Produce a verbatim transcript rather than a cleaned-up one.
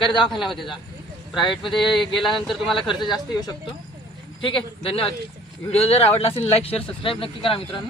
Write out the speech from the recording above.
दवाखान्यामध्ये जा. प्रायव्हेटमध्ये गेल्यानंतर तुम्हाला खर्च जास्त येऊ शकतो. ठीक आहे, धन्यवाद. व्हिडिओ जर आवडला असेल, like, share, subscribe नक्की करा मित्रांनो.